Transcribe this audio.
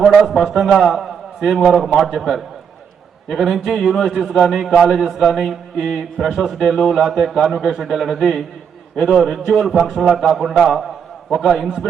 కూడా స్పష్టంగా సీఎం గారు ఒక మాట చెప్పారు. ఇక నుంచి యూనివర్సిటీస్ కానీ కాలేజెస్ కానీ ఈ ఫ్రెషర్స్ డేలు లేకపోతే కాన్వకేషన్ డేలు అనేది ఏదో రిచువల్ ఫంక్షన్ లా కాకుండా ఒక ఇన్స్పిరేషన్.